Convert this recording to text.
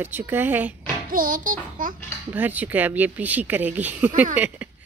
भर चुका है, भर चुका है, अब ये पीशी करेगी।